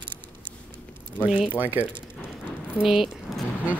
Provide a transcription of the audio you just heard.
Electric blanket. Neat.